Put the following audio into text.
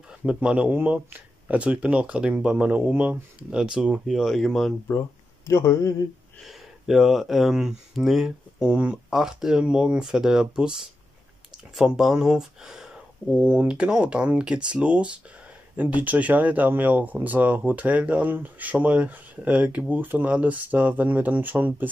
Mit meiner Oma. Also ich bin auch gerade eben bei meiner Oma. Also hier allgemein, bro. Ja, hey. Ja, nee, um 8 Uhr morgen fährt der Bus vom Bahnhof. Und genau, dann geht's los in die Tschechei. Da haben wir auch unser Hotel dann schon mal gebucht und alles. Da werden wir dann schon ein bisschen.